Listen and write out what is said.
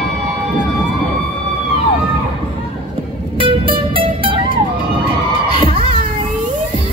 Hi!